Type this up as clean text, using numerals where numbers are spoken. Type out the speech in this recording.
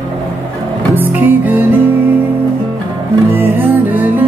उसकी गली में है।